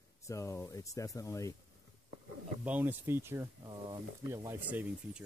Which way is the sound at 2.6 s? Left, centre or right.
Centre.